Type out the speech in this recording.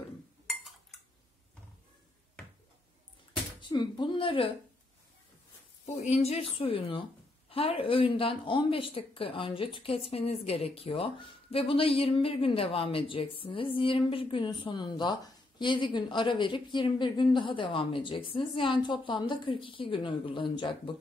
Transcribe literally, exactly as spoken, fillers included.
Şimdi bunları, bu incir suyunu her öğünden on beş dakika önce tüketmeniz gerekiyor ve buna yirmi bir gün devam edeceksiniz. yirmi bir günün sonunda yedi gün ara verip yirmi bir gün daha devam edeceksiniz. Yani toplamda kırk iki gün uygulanacak bu.